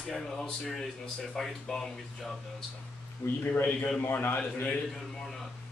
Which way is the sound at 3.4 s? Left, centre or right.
Left.